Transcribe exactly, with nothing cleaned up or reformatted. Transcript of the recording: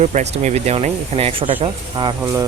প্রাইসটা মেবি দেওয়া নেই, এখানে একশো টাকা। আর হলো।